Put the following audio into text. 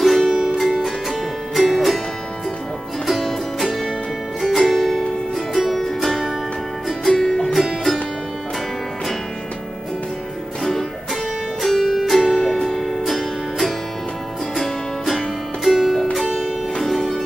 (no speech)